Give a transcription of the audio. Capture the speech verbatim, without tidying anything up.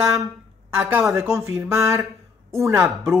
Acaba de confirmar una brutal.